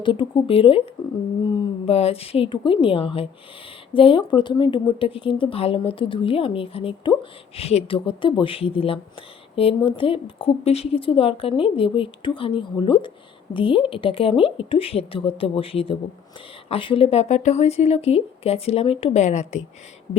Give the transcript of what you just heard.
যতটুকু বেরোয় বা সেইটুকুই নেওয়া হয়। যাই হোক, প্রথমে ডুমুরটাকে কিন্তু ভালো মতো ধুয়ে আমি এখানে একটু সেদ্ধ করতে বসিয়ে দিলাম। এর মধ্যে খুব বেশি কিছু দরকার নেই, দেবো একটুখানি হলুদ দিয়ে এটাকে আমি একটু সেদ্ধ করতে বসিয়ে দেবো। আসলে ব্যাপারটা হয়েছিল কি, গেছিলাম একটু বেড়াতে।